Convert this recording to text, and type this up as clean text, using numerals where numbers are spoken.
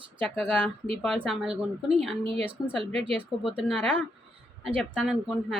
చక్కగా దీపావళి సామాన్లు కొనుక్కుని అన్నీ చేసుకుని సెలబ్రేట్ చేసుకోబోతున్నారా అని చెప్తాను అనుకుంటున్నారు.